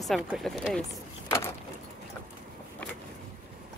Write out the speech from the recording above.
Let's have a quick look at these.